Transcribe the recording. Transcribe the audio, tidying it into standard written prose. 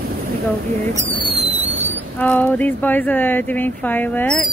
Big old view. Oh, these boys are doing fireworks.